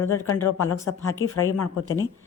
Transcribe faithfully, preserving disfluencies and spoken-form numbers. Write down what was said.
ತೊಳೆದಿಟ್ಕೊಂಡಿರೋ ಪಾಲಕ್ ಸೊಪ್ಪು ಹಾಕಿ ಫ್ರೈ ಮಾಡ್ಕೋತೀನಿ.